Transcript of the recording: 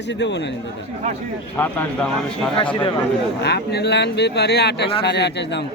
দেবো না দাদা। 27 দাম, আমি 27.5 বলেছি। আপনি লান ব্যাপারে 28, 28.5 দাম।